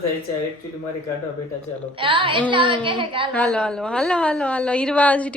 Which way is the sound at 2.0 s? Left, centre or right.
Centre.